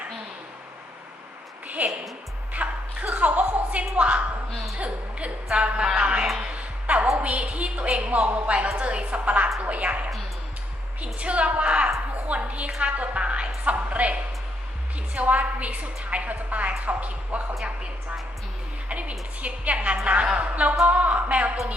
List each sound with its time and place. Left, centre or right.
1.6 s a sound: right
2.5 s music: right
3.1 s a sound: right
4.8 s a woman's voice: right
6.4 s music: right
7.2 s a woman's voice: right
18.9 s a woman's voice: right